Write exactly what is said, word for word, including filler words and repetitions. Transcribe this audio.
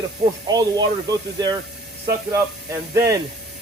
To force all the water to go through there, suck it up, and then